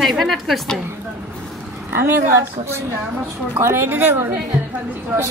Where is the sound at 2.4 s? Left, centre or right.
Right.